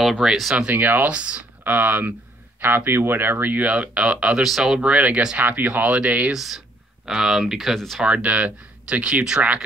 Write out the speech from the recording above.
Celebrate something else. Happy whatever you others celebrate. I guess happy holidays, because it's hard to keep track.